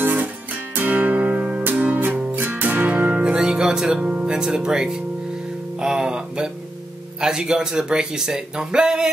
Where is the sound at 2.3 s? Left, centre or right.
Right.